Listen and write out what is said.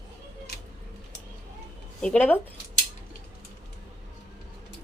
इकडे बघ.